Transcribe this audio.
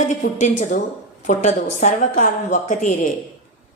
అది పుట్టించదు, పుట్టదు, సర్వకాలం ఒక్కతీరే.